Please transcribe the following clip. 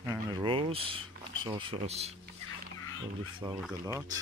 And a rose, which also has already flowered a lot.